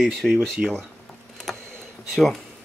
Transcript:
И все его съела. Все.